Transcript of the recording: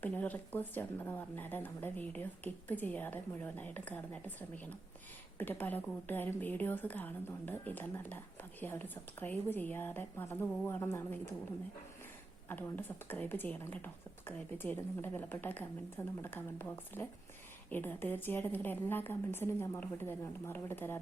പിന്നെ ഒരു റിക്വസ്റ്റ് ഉണ്ടെന്ന് പറഞ്ഞാൽ നമ്മുടെ വീഡിയോ സ്കിപ്പ് ചെയ്യാതെ മുഴുവനായിട്ട് കാണാനായിട്ട് ശ്രമിക്കണം. പിന്നെ പല കൂട്ടുകാരും വീഡിയോസ് കാണുന്നുണ്ട്, ഇല്ലെന്നല്ല, പക്ഷേ അവർ സബ്സ്ക്രൈബ് ചെയ്യാതെ മറന്നു പോവുകയാണെന്നാണ് എനിക്ക് തോന്നുന്നത്. അതുകൊണ്ട് സബ്സ്ക്രൈബ് ചെയ്യണം കേട്ടോ. സബ്സ്ക്രൈബ് ചെയ്ത് നിങ്ങളുടെ വിലപ്പെട്ട കമൻറ്റ്സ് നമ്മുടെ കമൻറ്റ് ബോക്സിൽ ഇടുക. തീർച്ചയായിട്ടും നിങ്ങളുടെ എല്ലാ കമൻസിനും ഞാൻ മറുപടി തരുന്നുണ്ട്. മറുപടി തരാതെ.